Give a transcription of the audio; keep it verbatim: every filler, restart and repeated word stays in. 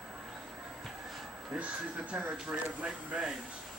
This is the territory of Leighton Baines.